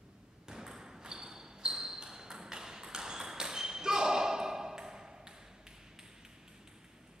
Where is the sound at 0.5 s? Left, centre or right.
Centre.